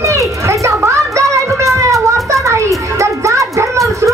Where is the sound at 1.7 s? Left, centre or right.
Right.